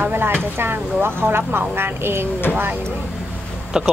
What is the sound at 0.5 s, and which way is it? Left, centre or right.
Speech, right.